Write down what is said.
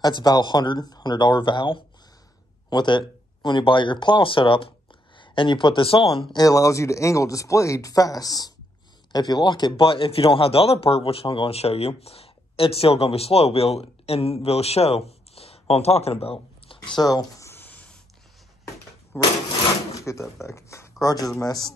That's about $100 valve with it when you buy your plow setup and you put this on, it allows you to angle this blade fast if you lock it. But if you don't have the other part, which I'm going to show you, it's still going to be slow and will show what I'm talking about. So, let's get that back. Garage is a mess.